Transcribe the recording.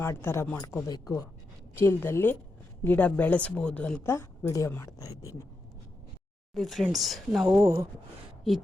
ಥರ ಮಾಡ್ಕೋಬೇಕು, ಚೀಲದಲ್ಲಿ ಗಿಡ ಬೆಳೆಸ್ಬೋದು ಅಂತ ವಿಡಿಯೋ ಮಾಡ್ತಾಯಿದ್ದೀನಿ. ಫ್ರೆಂಡ್ಸ್, ನಾವು ಈ.